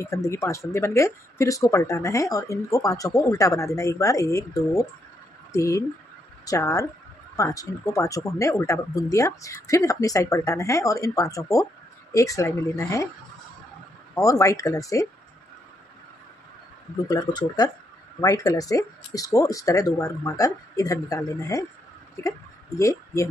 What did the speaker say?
एक फंदे की 5 फंदे बन गए। फिर इसको पलटाना है और इनको पांचों को उल्टा बना देना है। एक बार 1 2 3 4 5, इनको पांचों को हमने उल्टा बुन दिया। फिर अपनी साइड पलटाना है और इन पांचों को एक सिलाई में लेना है और वाइट कलर से, ब्लू कलर को छोड़कर वाइट कलर से इसको इस तरह दो बार घुमाकर इधर निकाल लेना है, ठीक है। ये।